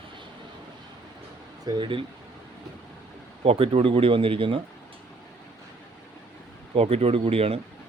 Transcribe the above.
സൈഡിൽ പോക്കറ്റോട് കൂടി വന്നിരിക്കുന്ന പോക്കറ്റോട് കൂടിയാണ്.